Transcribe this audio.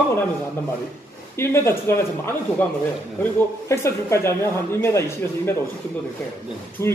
하면서 한단 말이에요. 1m 주단에서 많은 교감을 해요. 그리고 헥사줄까지 하면 한 1m 20에서 1m 50 정도 될 거예요. 줄.